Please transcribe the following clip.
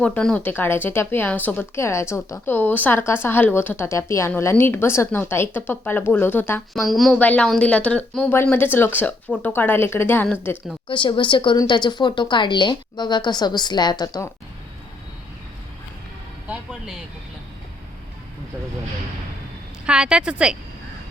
Photo नव्हते काढायचे, त्या पियानोसोबत खेळायचं होतं. तो सारखा असा हलवत होता त्या पियानोला, नीट बसत नव्हता. एक तर पप्पाला बोलवत होता, मग मोबाईल लावून दिला तर मोबाईलमध्येच लक्ष, फोटो काढायला इकडे ध्यानच देत नव्हतं. कसे बसे करून त्याचे फोटो काढले. बघा कसं बसलाय आता तो. काय पडले कुठलं? हा, त्याच आहे.